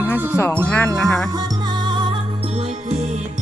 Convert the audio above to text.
52 ท่านนะคะ